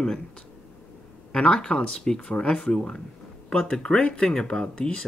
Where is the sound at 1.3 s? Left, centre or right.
Centre.